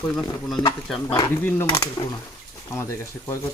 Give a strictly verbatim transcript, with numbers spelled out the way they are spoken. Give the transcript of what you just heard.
কই মাছের পোনা নিতে চান বা বিভিন্ন মাছের পোনা আমাদের কাছে ক্রয় করতে।